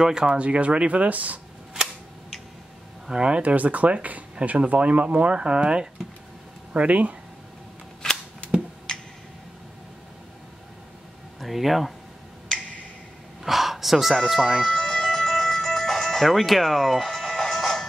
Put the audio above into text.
Joy-Cons. You guys ready for this? All right, there's the click. Can I turn the volume up more? All right, ready? There you go. Oh, so satisfying. There we go.